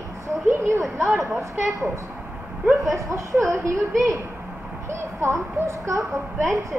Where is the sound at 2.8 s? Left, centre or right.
Right.